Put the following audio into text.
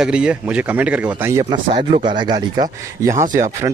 लग रही है मुझे कमेंट करके बताएं। ये अपना साइड लुक आ रहा है गाड़ी का, यहाँ से आप फ्रंट।